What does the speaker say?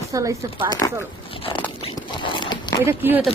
Parcel আইছে, parcel. এটা কি হতে?